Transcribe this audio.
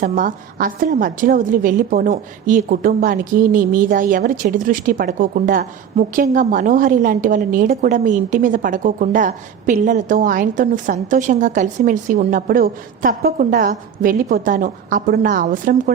అమ్మా, అస్సలు మధ్యలో వదిలి వెళ్ళిపోను. ఈ కుటుంబానికి నీ మీద ఎవరి చెడు దృష్టి పడుకోకుండా, ముఖ్యంగా మనోహరి లాంటి వాళ్ళ నీడ కూడా మీ ఇంటి మీద పడుకోకుండా పిల్లలతో ఆయనతో నువ్వు సంతోషంగా కలిసిమెలిసి ఉన్నప్పుడు తప్పకుండా వెళ్ళిపోతాను. అప్పుడు నా అవసరం కూడా.